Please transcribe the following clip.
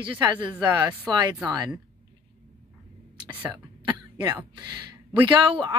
He just has his slides on. So, you know, we go.